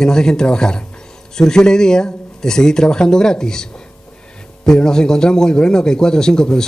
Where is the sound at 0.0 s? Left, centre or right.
Centre.